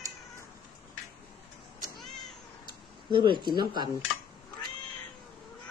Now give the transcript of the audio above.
เลยบ่ได้กินนำกัน